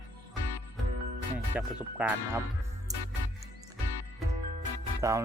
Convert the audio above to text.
นี่จากประสบการณ์นะครับ กาว